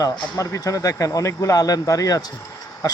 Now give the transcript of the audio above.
আপনার পিছনে দেখেন অনেকগুলো আলেম দাঁড়িয়ে আছে।